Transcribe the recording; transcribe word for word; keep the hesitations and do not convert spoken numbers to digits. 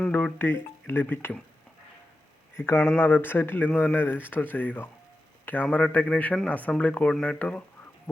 Duty ലഭിക്കും. ഈ കാണുന്ന വെബ്സൈറ്റിൽ ഇന്ന് തന്നെ രജിസ്റ്റർ ചെയ്യുക. Camera technician, assembly coordinator.